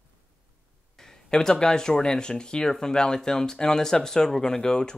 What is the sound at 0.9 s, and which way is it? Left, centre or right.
Speech, centre.